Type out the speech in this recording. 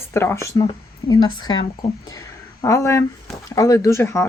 Страшно. І на схемку. Але дуже гарно.